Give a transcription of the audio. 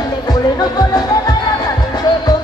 No solo se baila, también se come.